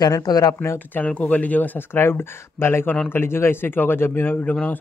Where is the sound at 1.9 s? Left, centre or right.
Left.